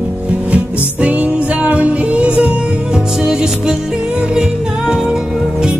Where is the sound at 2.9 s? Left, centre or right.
Centre.